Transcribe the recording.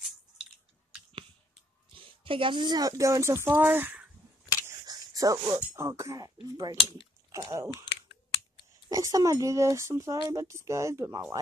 Okay, guys, this is how it's going so far. So, look. Oh, crap. It's breaking. Uh-oh. Next time I do this, I'm sorry about this, guys, but my life.